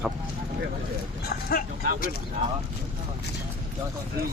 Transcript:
ครับ